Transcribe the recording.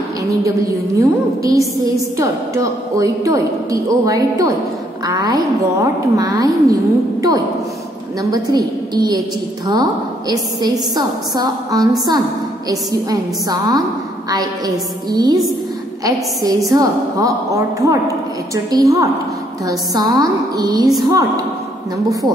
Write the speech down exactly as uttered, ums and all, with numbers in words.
N E W new, T says t, T O toy, T O Y toy. I got my new toy. Number three, T H E the, S says s, S on sun, S U N sun, I S is, H says h, h hot hot, H O T hot. The sun is hot. Number four.